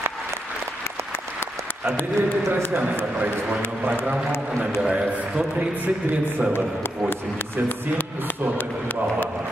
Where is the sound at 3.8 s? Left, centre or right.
Right.